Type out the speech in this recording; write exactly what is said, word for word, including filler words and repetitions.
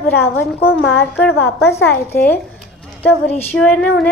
रावण को मारकर वापस आए थे तब ऋषियों ने उन्हें।